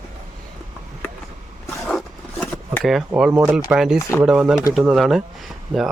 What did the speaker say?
Okay, all model panties ഇവിടെ വന്നാൽ കിട്ടുന്നതാണ്.